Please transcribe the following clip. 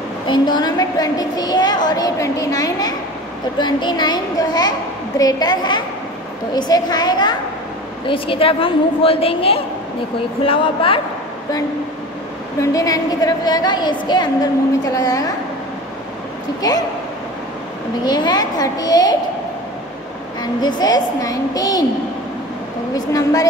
तो इन दोनों में 23 है और ये 29 है, तो 29 जो है ग्रेटर है, तो इसे खाएगा। तो इसकी तरफ हम मुंह खोल देंगे। देखो ये खुला हुआ पार्ट 29 की तरफ जाएगा, ये इसके अंदर मुंह में चला जाएगा। ठीक है, अब ये है 38 and this is 19, तो which number?